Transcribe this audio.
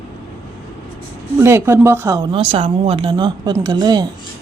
เลขเพิ่นบ่เข้าเนาะ3 งวดแล้วเนาะเพิ่นก็เลย